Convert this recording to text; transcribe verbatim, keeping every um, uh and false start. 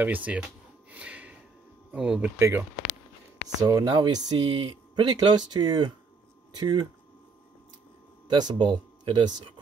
We see it a little bit bigger. So now we see pretty close to two decibel it is.